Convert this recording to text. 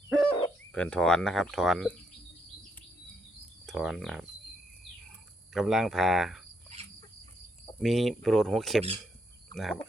เพิ่นถอนนะครับ ถอน ถอนนะครับ กำลังพา มีโปรดหัวเข็ม นะครับ